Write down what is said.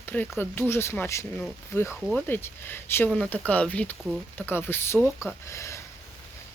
Наприклад, дуже смачно виходить. Ще вона така влітку така висока.